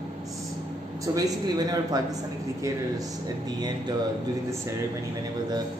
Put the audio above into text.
So basically, whenever Pakistani cricketers at the end, during the ceremony, whenever the